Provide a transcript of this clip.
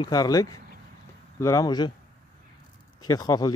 Karlik. Bular ham уже ket hosil.